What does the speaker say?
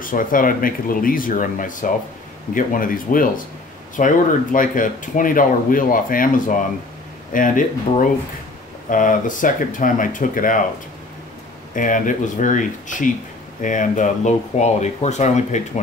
So I thought I'd make it a little easier on myself and get one of these wheels. So I ordered like a $20 wheel off Amazon, and it broke the second time I took it out. And it was very cheap and low quality. Of course, I only paid 20.